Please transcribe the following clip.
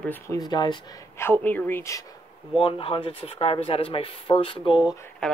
Please, guys, help me reach 100 subscribers. That is my first goal. And